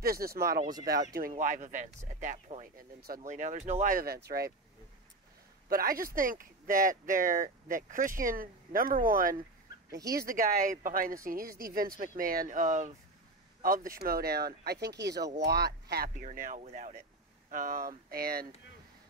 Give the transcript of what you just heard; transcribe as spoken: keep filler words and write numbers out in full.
Business model was about doing live events at that point, and then suddenly now there's no live events, right? But I just think that they're, that Christian, number one, he's the guy behind the scenes. He's the Vince McMahon of, of the Schmoedown. I think he's a lot happier now without it. Um, and